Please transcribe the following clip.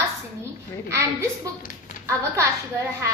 And this book, Avakashigal,